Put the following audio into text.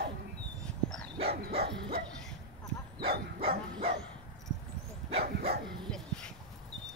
Sit.